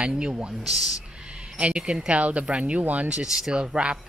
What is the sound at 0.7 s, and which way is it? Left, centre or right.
Speech, centre.